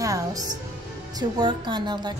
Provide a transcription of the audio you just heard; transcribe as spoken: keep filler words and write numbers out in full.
House to work on